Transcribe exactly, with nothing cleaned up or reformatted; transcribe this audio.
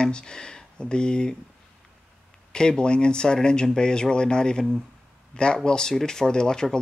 The cabling inside an engine bay is really not even that well suited for the electrical.